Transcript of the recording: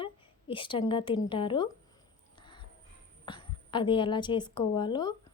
ఇష్టంగా తింటారు. అది ఎలా చేసుకోవాలో.